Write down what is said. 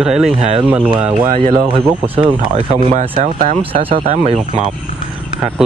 Có thể liên hệ với mình qua Zalo, Facebook và số điện thoại 0368 668 711 hoặc.